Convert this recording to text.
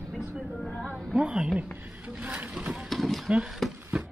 Wah, ini. Hah?